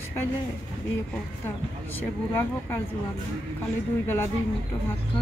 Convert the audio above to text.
পাইলে বিয়ে করতাম, সে বুড়া হোক আর জোয়ান হোক, খালি দুই বেলা দুই মুঠো ভাত।